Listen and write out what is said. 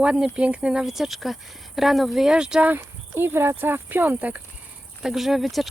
Ładny, piękny na wycieczkę. Rano wyjeżdża i wraca w piątek. Także wycieczka.